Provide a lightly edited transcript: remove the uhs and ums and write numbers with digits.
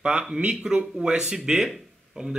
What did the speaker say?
Para micro USB. Vamos